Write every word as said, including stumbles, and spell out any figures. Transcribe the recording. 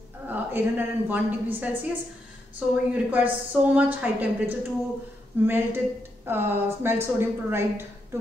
uh, eight hundred and one degrees Celsius. So you require so much high temperature to melt it, uh, melt sodium chloride to